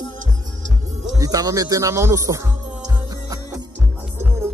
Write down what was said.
E tava metendo a mão no som.